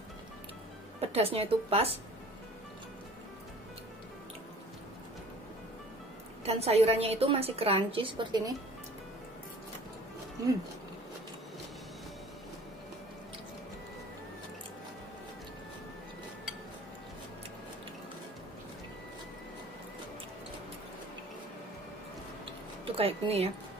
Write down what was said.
Pedasnya itu pas. Dan sayurannya itu masih crunchy seperti ini. Itu kayak gini ya.